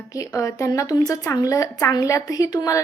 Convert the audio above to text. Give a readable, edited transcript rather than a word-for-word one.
की त्यांना तुमचं चांगलं चांगल्यातही तुम्हाला.